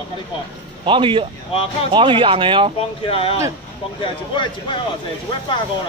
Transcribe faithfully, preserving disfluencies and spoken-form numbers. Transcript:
黄鱼，黄鱼红的哦。绑起来啊，绑起来一尾一尾偌济，一尾百五啦。